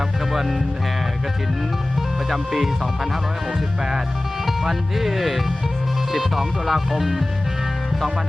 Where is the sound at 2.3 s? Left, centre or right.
Centre.